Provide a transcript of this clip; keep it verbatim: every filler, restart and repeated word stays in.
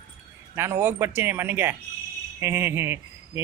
ನಾನು ಹೋಗಿ ಬರ್ತೀನಿ ಮನೆಗೆ.